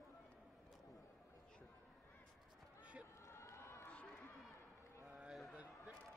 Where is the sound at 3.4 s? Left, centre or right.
Left.